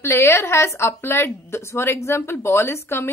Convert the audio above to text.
Player has applied, for example, ball is coming.